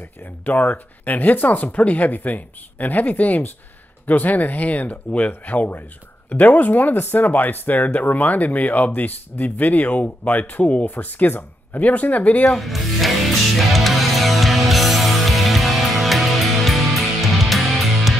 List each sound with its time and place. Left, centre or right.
0.5 s speech: left
10.6 s speech: left
11.0 s speech: left
12.4 s music: centre